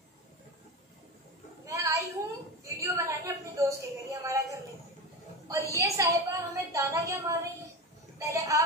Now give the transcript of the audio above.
मैं आई हूँ वीडियो बनाने अपने दोस्त के घर, ये हमारा घर नहीं है। और ये साहिबा हमें ताना क्या मार रही है। पहले आप।